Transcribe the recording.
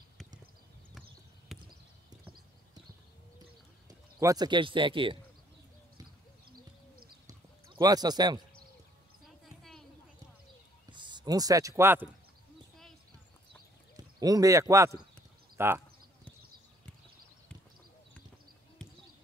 Quantos aqui a gente tem aqui? Quantos nós temos? 174? 164? Tá.